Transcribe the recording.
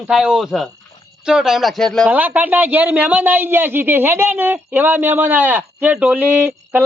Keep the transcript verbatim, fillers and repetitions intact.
થાય એવો છે. ચલો ટાઈમ લાગશે એટલે? કલાકારના ઘેર મહેમાન આવી ગયા છે, તે હેડે ને એવા મહેમાન આયા તે ઢોલી.